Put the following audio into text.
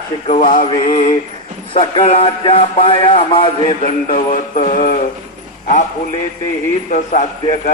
शिकवावे. सकळाच्या पाया माझे दंडवत, आपुले ते हित साध्य.